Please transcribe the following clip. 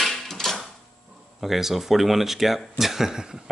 Okay, so 41-inch gap.